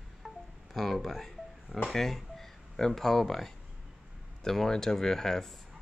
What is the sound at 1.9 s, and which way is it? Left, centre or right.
Speech, centre.